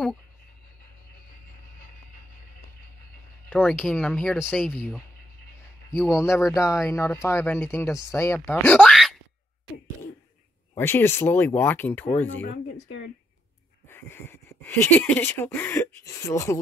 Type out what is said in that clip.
Don't worry, Keenan, I'm here to save you. You will never die, not if I have anything to say about. Why is she just slowly walking towards you? I'm getting scared. She's slowly.